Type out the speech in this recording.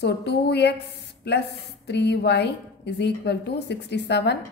So 2x plus 3y is equal to 67.